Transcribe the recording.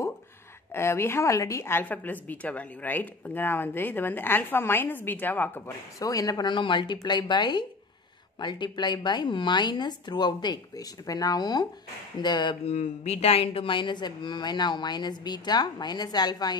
We have already alpha plus beta value, right? இங்கே நான் வந்து இதை வந்து alpha minus beta ஆக்க போகிறேன். ஸோ என்ன பண்ணணும்? Multiply by minus throughout the equation. இப்போ என்ன ஆகும்? இந்த beta into minus என்ன ஆகும்? Minus beta minus alpha.